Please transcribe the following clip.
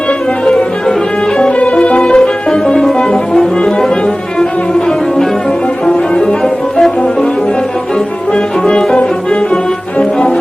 (no speech)